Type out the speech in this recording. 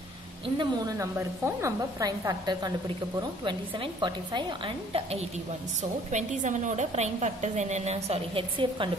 இந்த மூணு நம்பருக்கும் நம்ம ப்ரைம் ஃபேக்டர் கண்டுபிடிக்க போகிறோம். 27, 45 and 81. So 27ஓட prime factors என்னென்ன, சாரி, ஹெச்சிஎஃப்.